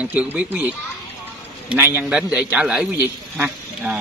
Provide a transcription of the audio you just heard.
Chưa có biết quý vị. Nay Nhân đến để trả lễ quý vị ha.